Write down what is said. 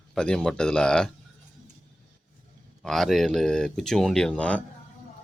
பதியம் போட்டதில் 6-7 குச்சி ஊண்டியிருந்தோம்.